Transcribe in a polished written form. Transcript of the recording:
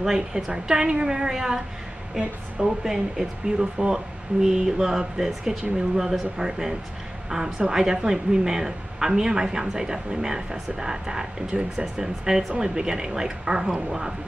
Light hits our dining room area. It's open, it's beautiful. We love this kitchen, we love this apartment. So I definitely, me and my fiance definitely manifested that into existence, and it's only the beginning. Like, our home will have